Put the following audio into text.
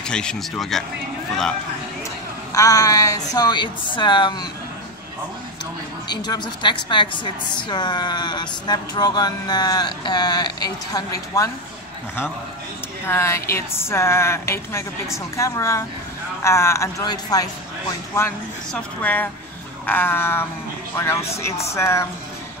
Do I get for that? So it's in terms of tech specs, it's Snapdragon 801. It's 8 megapixel camera, Android 5.1 software. What else? It's